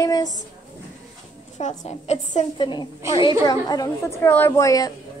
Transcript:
Name is, I forgot its name. It's Symphony or Abram. I don't know if it's girl or boy yet.